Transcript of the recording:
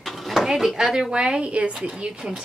Okay, the other way is that you can